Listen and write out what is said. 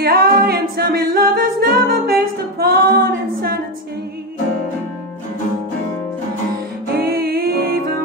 Eye and tell me love is never based upon insanity. Even